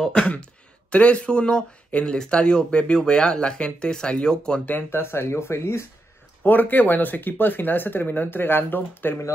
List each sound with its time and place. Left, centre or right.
0.0 s speech: centre
4.9 s speech: left
6.4 s speech: left